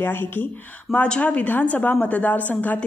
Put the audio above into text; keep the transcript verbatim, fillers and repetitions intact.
आहे की माझ्या विधानसभा मतदारसंघातील.